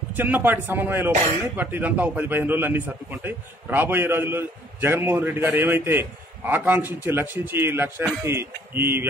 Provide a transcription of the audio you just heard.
చిన్నపాటి సమన్వయ లోపాలని బట్ ఇదంతా ఒక 10-15 రోజులు అన్ని సర్దుకుంటాయి. రాబోయే రోజుల్లో జగన్మోహన్ రెడ్డి గారు ఏమైతే ఆకాంక్షించి లక్షించి లక్ష్యానికి ఈ